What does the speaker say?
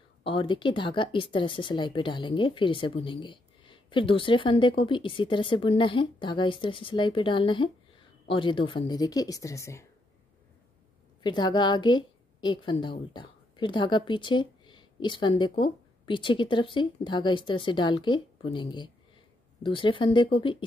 और देखिए धागा इस तरह से सिलाई पे डालेंगे, फिर इसे बुनेंगे। फिर दूसरे फंदे को भी इसी तरह से बुनना है, धागा इस तरह से सिलाई पे डालना है और ये दो फंदे देखिए इस तरह से, फिर धागा आगे, एक फंदा उल्टा, फिर धागा पीछे, इस फंदे को पीछे की तरफ से धागा इस तरह से डाल के बुनेंगे। दूसरे फंदे को भी।